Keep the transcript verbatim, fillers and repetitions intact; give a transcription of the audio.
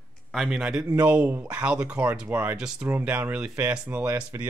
I mean, I didn't know how the cards were. I just threw them down really fast in the last video.